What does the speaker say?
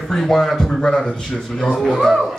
Free wine till we run out of the shit, so y'all come on down.